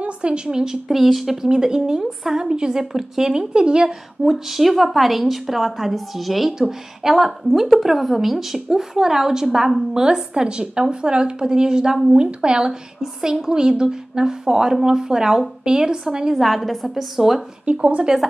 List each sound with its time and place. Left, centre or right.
0.0 s speech: right
0.8 s a woman's voice: centre
3.5 s a woman's voice: right
4.2 s a woman's voice: centre
10.0 s a woman's voice: centre
16.3 s a woman's voice: centre
17.6 s speech: right
18.0 s a woman's voice: centre